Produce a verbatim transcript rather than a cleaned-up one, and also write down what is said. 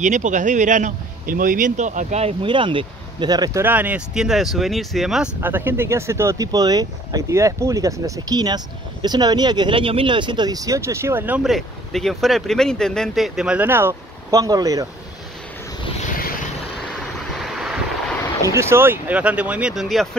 Y en épocas de verano el movimiento acá es muy grande, desde restaurantes, tiendas de souvenirs y demás, hasta gente que hace todo tipo de actividades públicas en las esquinas. Es una avenida que desde el año mil novecientos dieciocho lleva el nombre de quien fuera el primer intendente de Maldonado, Juan Gorlero. Incluso hoy hay bastante movimiento, un día frío.